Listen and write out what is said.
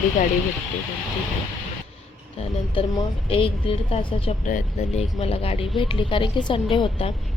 गाडी भेटते, पण ठीक आहे. त्यानंतर मग 1-1.5 तासाच्या प्रयत्नाने एक मला गाडी भेटली, कारण की संडे होता.